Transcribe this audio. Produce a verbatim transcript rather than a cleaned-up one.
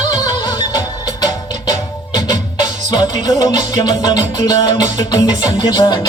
స్వాతిలో Mutyamantha ముద్దులా ముట్టుకుంది సంధ్యవాన.